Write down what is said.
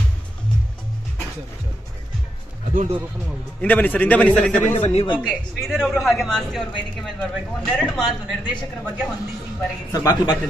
ಅದು ಒಂದು ಹಿಂದೆ ಬನ್ನಿ ಸರ್, ಹಿಂದೆ ಬನ್ನಿ ಸರ್, ಹಿಂದೆ ಬನ್ನಿ. ಓಕೆ, ಶ್ರೀಧರ್ ಅವರು ಹಾಗೆ ಮಾಸ್ತಿ ಅವರು ವೇದಿಕೆ ಮೇಲೆ ಬರಬೇಕು. ಒಂದೆರಡು ಮಾತು ನಿರ್ದೇಶಕರ ಬಗ್ಗೆ ಹೊಂದಿಸಿ ಬರೆಯಿರಿ. ಸರ್, ಬಾಕ್ಲು ಬಾಕ್ಲು.